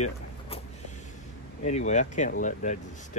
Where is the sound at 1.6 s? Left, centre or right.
Left.